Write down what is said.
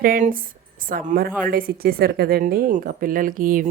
Friends, summer holidays ఇచ్చేసారు కదండి. ఇంకా పిల్లలకి.